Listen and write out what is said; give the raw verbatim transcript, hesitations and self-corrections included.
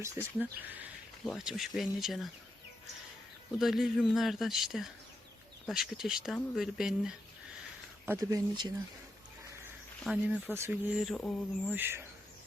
Biz buna. Bu açmış Benli Cenan. Bu da lilyumlardan işte. Başka çeşit ama böyle benli. Adı Benli Cenan. Annemin fasulyeleri olmuş.